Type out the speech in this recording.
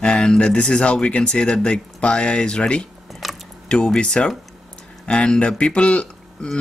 And this is how we can say that the paella is ready to be served. And people